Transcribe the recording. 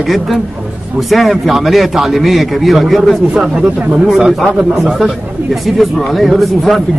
جدا، وساهم في عملية تعليمية كبيرة جدا. مدرس مساعد حضرتك ممنوع انه يتعاقد مع مستشفى. يا سيدي اصبر عليا. مدرس مساعد في.